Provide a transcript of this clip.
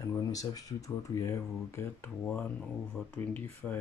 And when we substitute what we have, we'll get 1 over 25.